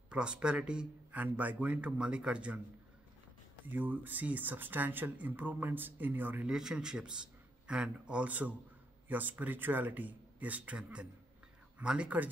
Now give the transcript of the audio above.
Prosperity, and by going to Mallikarjun, you see substantial improvements in your relationships and also your spirituality is strengthened. Mallikarjun.